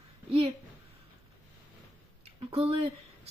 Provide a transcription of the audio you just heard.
І коли.